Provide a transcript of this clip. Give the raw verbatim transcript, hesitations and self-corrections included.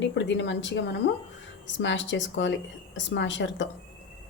ఇప్పుడు దీన్ని మంచిగా మనము స్మాష్ చేసుకోవాలి స్మాషర్తో.